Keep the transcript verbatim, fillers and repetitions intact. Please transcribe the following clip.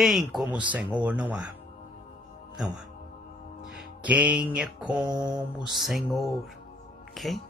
Quem como o Senhor não há. Não há. Quem é como o Senhor? Quem?